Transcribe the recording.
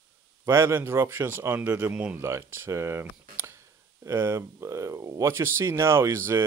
Violent eruptions under the moonlight. What you see now is